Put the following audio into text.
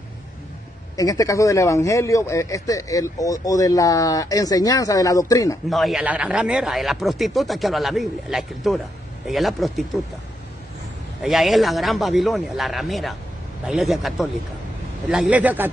En este caso del evangelio, o de la enseñanza, de la doctrina. No, ella es la gran ramera, es la prostituta que habla la Biblia, la Escritura. Ella es la prostituta. Ella es la gran Babilonia, la ramera, la Iglesia Católica. La Iglesia Católica.